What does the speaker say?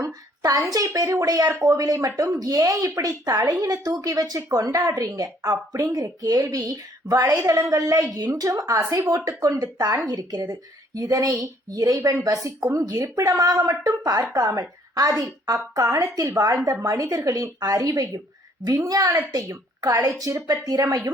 தஞ்சை பெருவுடையார் கோவிலை மட்டும் ஏன் இப்படி தலையில தூக்கி வச்சு கொண்டாடுறீங்க அப்படிங்கிற கேள்வி வலைதளங்கள்ல இன்றும் அசை போட்டு கொண்டு தான் இருக்கிறது. இதனை இறைவன் வசிக்கும் இருப்பிடமாக மட்டும் பார்க்காமல் அதில் அக்காலத்தில் வாழ்ந்த மனிதர்களின் அறிவையும் விஞ்ஞானத்தையும் கலை சிற்ப திறமையும்.